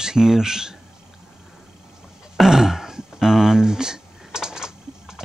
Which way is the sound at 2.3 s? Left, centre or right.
Centre.